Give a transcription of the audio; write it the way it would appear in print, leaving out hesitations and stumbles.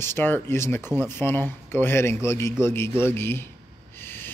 Start using the coolant funnel. Go ahead and gluggy, gluggy, gluggy.